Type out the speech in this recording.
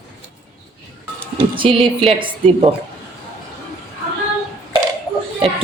Chilli flakes দিব। একটু।